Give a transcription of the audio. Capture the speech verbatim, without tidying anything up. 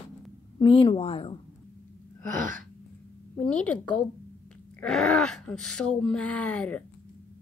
Meanwhile, ugh, we need to go. Ugh, I'm so mad.